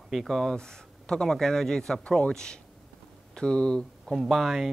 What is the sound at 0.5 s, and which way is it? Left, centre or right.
Speech, centre.